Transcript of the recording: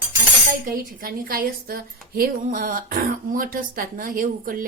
आता काही काही ठिकाणी काय असतं, हे मठ असतात ना, हे उकडले.